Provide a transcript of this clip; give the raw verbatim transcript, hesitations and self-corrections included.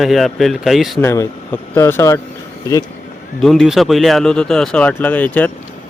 हे आपल्याला काहीच नाही माहीत. फक्त असं वाट म्हणजे दोन दिवसा पहिले आलो होतो तर असं वाटलं का याच्यात.